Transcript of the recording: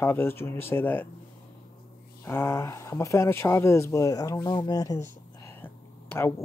Chavez Jr. say that. I'm a fan of Chavez, but I don't know, man. I